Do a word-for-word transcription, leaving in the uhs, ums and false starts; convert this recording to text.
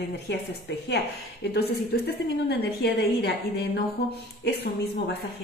Energía se espejea. Entonces, si tú estás teniendo una energía de ira y de enojo, eso mismo vas a generar.